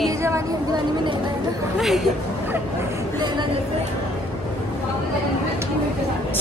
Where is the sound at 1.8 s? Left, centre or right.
Centre.